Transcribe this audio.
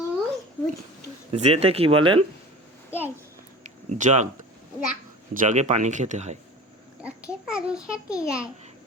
যেতে কি বলেন? জগ। জগে পানি খেতে হয়। পানি খেতে যায়।